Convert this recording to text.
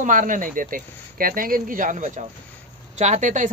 मारने नहीं देते, कहते हैं कि इनकी जान बचाओ। चाहते तो।